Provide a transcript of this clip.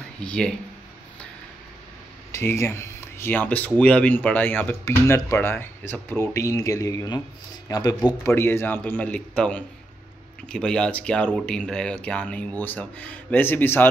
ये ठीक है, यहाँ पे सोयाबीन पड़ा है, यहाँ पे पीनट पड़ा है, ये सब प्रोटीन के लिए, you know. यहाँ पे बुक पड़ी है जहाँ पे मैं लिखता हूँ कि भाई आज क्या रूटीन रहेगा क्या नहीं, वो सब। वैसे भी सारा।